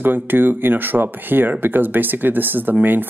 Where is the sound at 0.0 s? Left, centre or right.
Right.